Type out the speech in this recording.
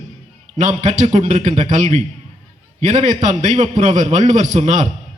நாம் கற்றுக்கொண்டிருக்கின்ற கல்வி. எனவே தான் தெய்வப்புலவர் வள்ளுவர் சொன்னார்.